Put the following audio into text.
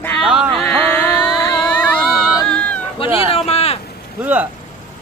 วันนี้เรามา เพื่อ